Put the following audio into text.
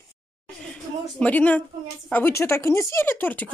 Марина, а вы что, так и не съели тортик?